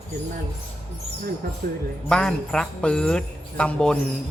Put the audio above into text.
เป็นบ้านพระปืนเลย บ้านพระปื๊ดตำบล